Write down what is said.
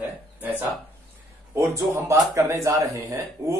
है ऐसा। और जो हम बात करने जा रहे हैं वो